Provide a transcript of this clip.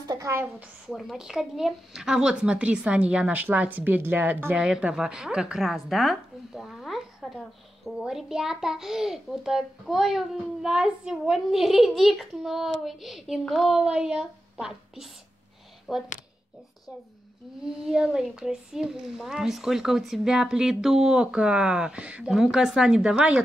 Такая вот формочка для... А вот смотри, Саня, я нашла тебе для этого как раз, да? Да, хорошо, ребята. Вот такой у нас сегодня редикт новый и новая подпись. Вот я сейчас сделаю красивый маску. Ой, сколько у тебя пледока. Да. Ну-ка, Саня, давай я